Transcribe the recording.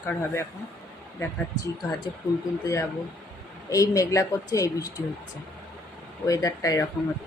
হবে এখন দেখাচ্ছি, গাছে ফুল তুলতে যাব। এই মেঘলা করছে, এই বৃষ্টি হচ্ছে, ওয়েদারটা এরকম হচ্ছে।